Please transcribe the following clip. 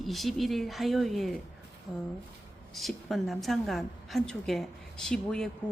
21일 화요일 10번 남산간 한쪽에 15에 9.